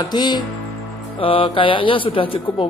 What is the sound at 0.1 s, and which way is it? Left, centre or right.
Speech, left.